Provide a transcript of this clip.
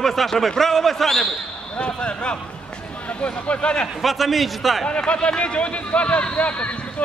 Bă, Sasha, băi! Bravo, bă, Sasha, băi! Bravo, Sanya, bravo! Înapoi, înapoi, Sanya! În fața mingii, stai! Sanya, fața mingii, uite în partea dreaptă,